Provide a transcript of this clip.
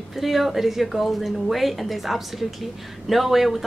Video. It is your girl Lynn Way, and there's absolutely no way without.